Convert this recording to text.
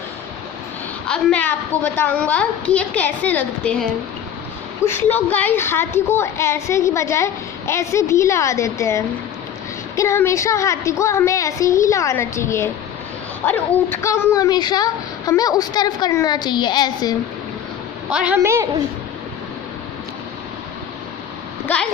अब मैं आपको बताऊंगा कि ये कैसे लगते हैं। कुछ लोग गाइस हाथी को ऐसे की बजाय ऐसे भी लगा देते हैं, लेकिन हमेशा हाथी को हमें ऐसे ही लगाना चाहिए। और ऊँट का मुंह हमेशा हमें उस तरफ करना चाहिए ऐसे। और हमें गाइस।